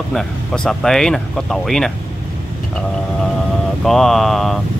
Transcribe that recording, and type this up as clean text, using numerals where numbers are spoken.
Nè, có sa tế nè, có tỏi nè, có.